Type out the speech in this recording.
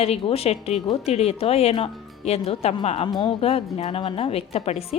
ಶೆಟ್ರಿಗೂ ತಿಳಿಯಿತೋ ಏನೋ ಎಂದು ತಮ್ಮ ಅಮೋಘ ಜ್ಞಾನವನ್ನು ವ್ಯಕ್ತಪಡಿಸಿ.